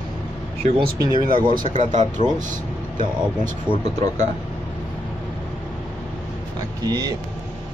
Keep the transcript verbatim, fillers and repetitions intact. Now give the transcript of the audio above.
Chegou uns pneus ainda agora, o secretário trouxe. Tem alguns que foram para trocar. Aqui.